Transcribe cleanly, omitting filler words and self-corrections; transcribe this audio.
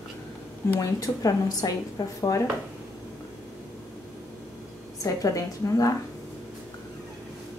Muito, pra não sair pra fora. Sair pra dentro não dá.